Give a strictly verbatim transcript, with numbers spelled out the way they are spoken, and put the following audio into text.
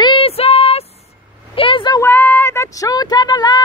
Jesus is the way, the truth, and the life.